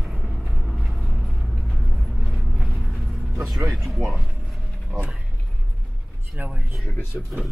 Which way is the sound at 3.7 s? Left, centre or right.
Centre.